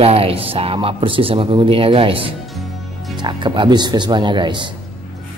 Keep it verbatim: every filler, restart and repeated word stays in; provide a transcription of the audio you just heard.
Guys, sama persis sama pemiliknya guys. Cakep habis Vespanya guys.